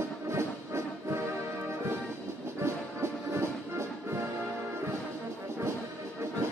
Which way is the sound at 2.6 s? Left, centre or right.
Right.